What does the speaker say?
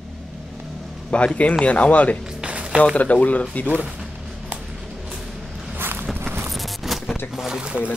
Bahadi kayaknya mendingan awal deh. Saya khawatir ada ular tidur. Kita cek Bahadi di toilet.